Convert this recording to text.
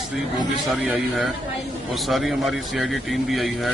थी वो भी सारी आई है और सारी हमारी सीआईडी टीम भी आई है।